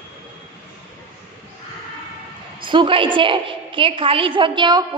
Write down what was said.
શું કહે છે કે ખાલી જગ્યાઓ.